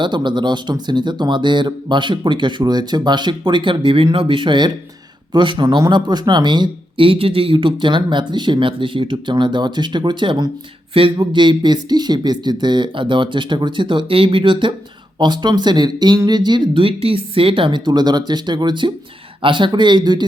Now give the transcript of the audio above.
তোমরা যারা অষ্টম শ্রেণীতে, তোমাদের বার্ষিক পরীক্ষা শুরু হয়েছে। বার্ষিক পরীক্ষার বিভিন্ন বিষয়ের প্রশ্ন, নমুনা প্রশ্ন আমি এই যে যে ইউটিউব চ্যানেল ম্যাথলিশ, সেই ম্যাথলিশ ইউটিউব চ্যানেলে দেওয়ার চেষ্টা করেছি এবং ফেসবুক যেই পেজটি, সেই পেজটিতে দেওয়ার চেষ্টা করেছি। তো এই ভিডিওতে অষ্টম শ্রেণীর ইংরেজির দুইটি সেট আমি তুলে ধরার চেষ্টা করেছি। আশা করি এই দুইটি